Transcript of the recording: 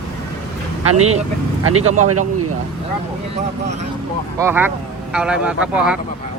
อันนี้ก็มอบให้น้องอุ้งอิงเหรอ ครับผม พ่อฮักเอาอะไรมาครับพ่อฮัก มะพร้าว